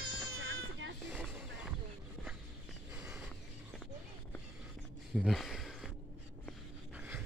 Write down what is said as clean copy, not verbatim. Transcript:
Да.